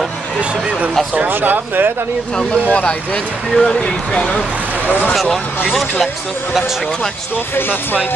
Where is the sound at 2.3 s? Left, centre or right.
Left.